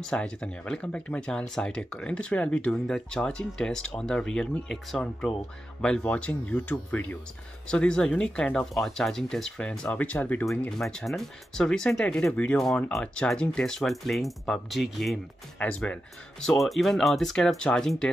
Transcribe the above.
Sai Chaitanya. Welcome back to my channel Sai Tech. In this video, I'll be doing the charging test on the Realme X7 Pro while watching YouTube videos. So this is a unique kind of charging test, friends, which I'll be doing in my channel. So recently I did a video on charging test while playing PUBG game as well. So even this kind of charging test